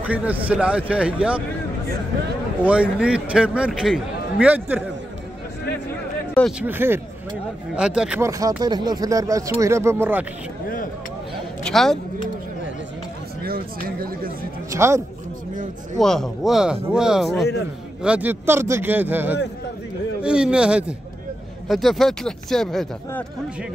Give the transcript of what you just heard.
كاينه السلعة حتى هي، ويني الثمن كاين 100 درهم. باش بخير. هذا أكبر خاطر هنا في الأربعة السويهله بمراكش. شحال؟ 590 قال لك الزيتون. شحال؟ 590. واه واه واه واه، غادي تطردق هذا. أين هذا؟ هذا فات الحساب هذا. فات كل شيء.